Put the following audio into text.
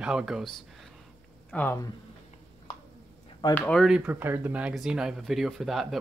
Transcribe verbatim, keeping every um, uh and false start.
How it goes. Um, I've already prepared the magazine. I have a video for that that